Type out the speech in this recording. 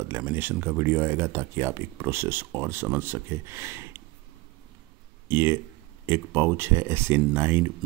Lamination का video आएगा ताकि आप एक प्रोसेस और समझ सके। ये एक पाउच है, ऐसे 9।